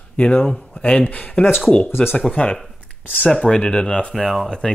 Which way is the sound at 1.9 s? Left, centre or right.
Left.